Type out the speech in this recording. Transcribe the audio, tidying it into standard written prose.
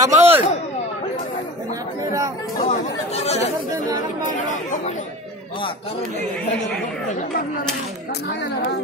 మావోయ్.